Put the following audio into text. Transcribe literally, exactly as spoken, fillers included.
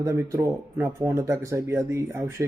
બધા મિત્રોના ફોન હતા કે સાહેબ, યાદી આવશે.